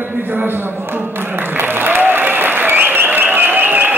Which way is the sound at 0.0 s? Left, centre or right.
Right.